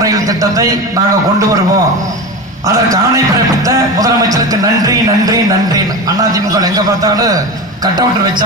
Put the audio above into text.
ரயில் திட்டத்தை நாங்கள் கொண்டு வருவோம். அதற்கு ஆணை பிறப்பித்த முதலமைச்சருக்கு நன்றி நன்றி நன்றி. அதிமுக எங்க பார்த்தாலும் கட் அவுட் வச்சா.